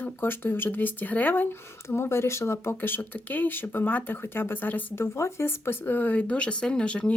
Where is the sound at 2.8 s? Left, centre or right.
Left.